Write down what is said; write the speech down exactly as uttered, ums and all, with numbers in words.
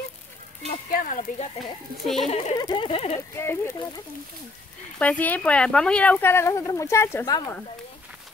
Nos queman los bigotes, ¿eh? Sí. Pues sí, pues vamos a ir a buscar a los otros muchachos. Vamos.